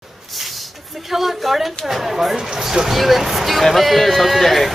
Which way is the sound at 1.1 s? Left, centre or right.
Centre.